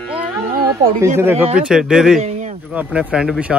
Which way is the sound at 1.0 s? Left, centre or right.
Centre.